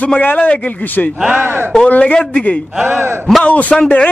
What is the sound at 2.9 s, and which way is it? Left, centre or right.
Speech, right.